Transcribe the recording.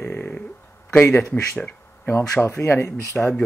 qeyd etmişdir. İmam Şafii yəni müstəhəb.